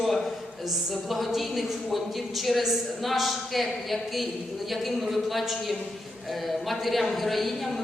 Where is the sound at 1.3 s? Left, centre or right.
Centre.